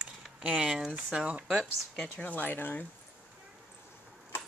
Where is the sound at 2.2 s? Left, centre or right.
Left.